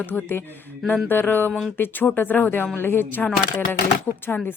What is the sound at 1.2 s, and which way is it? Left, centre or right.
A woman's voice, left.